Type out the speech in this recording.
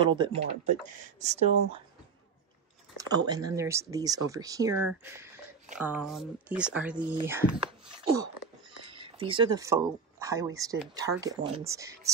Little bit more, but still. Oh, and then there's these over here. These are the faux high-waisted Target ones.